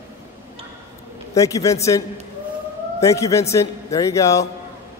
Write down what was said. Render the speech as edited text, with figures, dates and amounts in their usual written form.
Thank you, Vincent. Thank you, Vincent. There you go.